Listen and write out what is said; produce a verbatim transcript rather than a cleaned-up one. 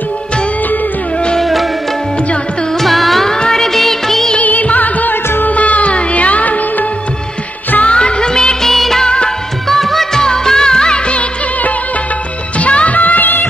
যতবার দেখি মাগো তোমায় আমি, সাধ মেটে না কভু তোমায় দেখে। সবাই।